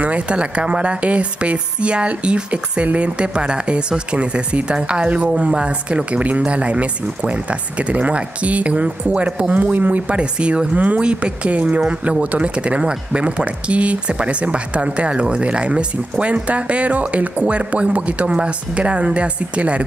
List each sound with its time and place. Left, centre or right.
0.0 s speech: right